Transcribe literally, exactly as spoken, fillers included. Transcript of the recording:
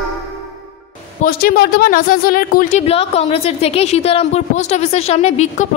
পশ্চিম বর্ধমান আসানসোলের কুলটি ব্লক কংগ্রেসের থেকে সীতারামপুর পোস্ট অফিসের সামনে বিক্ষোভ।